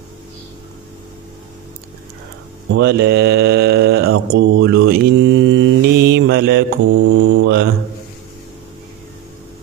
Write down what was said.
ولا أقول إني ملك.